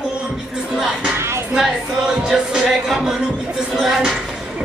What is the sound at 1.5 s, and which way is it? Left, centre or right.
Speech, centre.